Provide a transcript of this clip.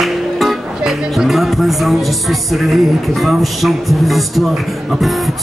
Je me présente, je suis celui qui va vous chanter des histoires un peu.